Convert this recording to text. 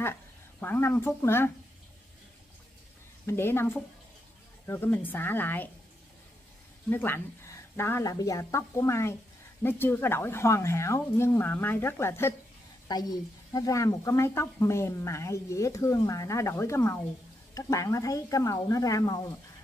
Khoảng 5 phút nữa, mình để 5 phút rồi cái mình xả lại nước lạnh. Đó là bây giờ tóc của Mai nó chưa có đổi hoàn hảo, nhưng mà Mai rất là thích, tại vì nó ra một cái mái tóc mềm mại dễ thương mà nó đổi cái màu. Các bạn nó thấy cái màu nó ra màu.